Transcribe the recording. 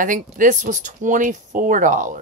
I think this was $24.